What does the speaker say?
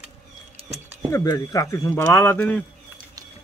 Ini biar di kaki seng balalat ini.